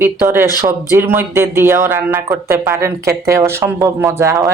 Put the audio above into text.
ভিতরে সবজির মধ্যে দিয়েও রান্না করতে পারেন, খেতে অসম্ভব মজা হয়।